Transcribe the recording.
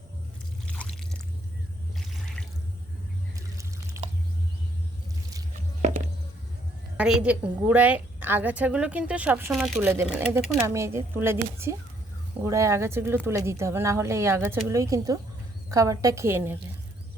আর এই যে গুঁড়ায় আগাছাগুলো কিন্তু সবসময় তুলে দেবেন। এই দেখুন আমি এই যে তুলে দিচ্ছি, গুঁড়ায় আগাছাগুলো তুলে দিতে হবে, না হলে এই আগাছাগুলোই কিন্তু খাবারটা খেয়ে নেবে।